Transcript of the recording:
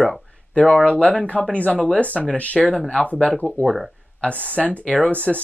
There are 11 companies on the list. I'm going to share them in alphabetical order. Ascent Aerosystems.